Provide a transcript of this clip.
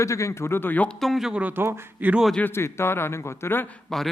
적인 교류도 역동적으로 더 이루어질 수 있다라는 것들을 말해.